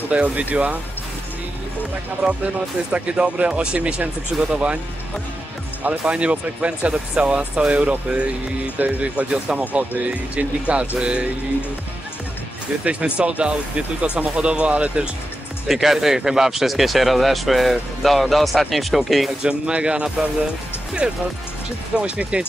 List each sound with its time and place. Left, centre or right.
0.1 s speech: right
2.2 s speech: right
4.3 s speech: centre
5.9 s speech: right
13.2 s speech: right
15.7 s speech: centre
19.4 s speech: right